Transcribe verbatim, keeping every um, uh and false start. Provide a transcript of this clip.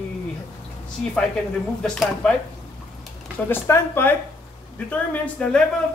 See if I can remove the standpipe. So the standpipe determines the level of